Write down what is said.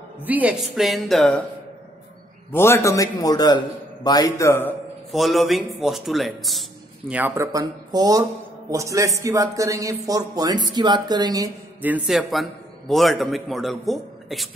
We explain the Bohr atomic model by the following postulates. यहां पर अपन 4 postulates की बात करेंगे, 4 पॉइंट्स की बात करेंगे जिनसे अपन Bohr atomic model को एक्सप्लेन।